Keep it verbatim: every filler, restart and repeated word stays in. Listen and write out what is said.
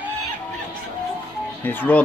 His rod.